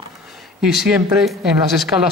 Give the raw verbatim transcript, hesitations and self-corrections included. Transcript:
Y siempre en las escalas.